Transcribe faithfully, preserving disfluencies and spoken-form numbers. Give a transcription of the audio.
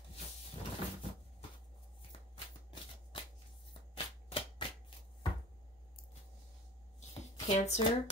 Cancer.